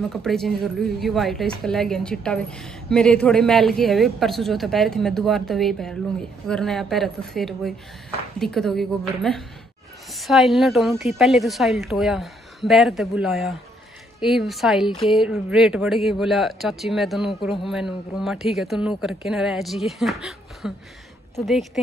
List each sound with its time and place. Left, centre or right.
0.1 s a woman's voice: centre